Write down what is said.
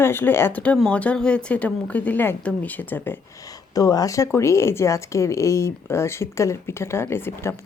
আসলে এতটা মজার হয়েছে, এটা মুখে দিলে একদম মিশে যাবে। তো আশা করি এই যে আজকের এই শীতকালের পিঠাটা রেসিপিটা।